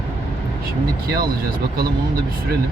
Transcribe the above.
Şimdi Kia alacağız. Bakalım onu da bir sürelim.